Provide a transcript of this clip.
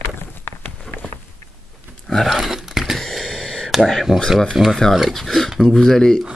Voilà. Ouais, bon, ça va, on va faire avec. Donc vous allez